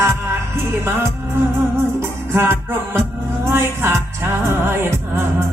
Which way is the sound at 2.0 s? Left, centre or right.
Right.